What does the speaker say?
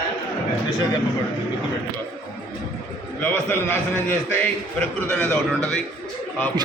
నిషేధింపబడుతుంది, గుర్తుపెట్టుకో. వ్యవస్థలు నాశనం చేస్తే ప్రకృతి అనేది ఒకటి ఉంటుంది. ఆ.